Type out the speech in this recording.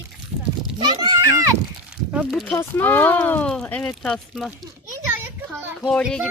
Ha, bu tasma. Oo, evet tasma. İnce ayakkabı. Kolye gibi.